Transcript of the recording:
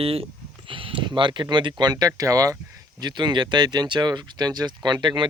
मार्केटमध्ये कॉन्टॅक्ट ठेवा, जिथून घेताय त्यांच्यावर त्यांच्या कॉन्टॅक्टमध्ये.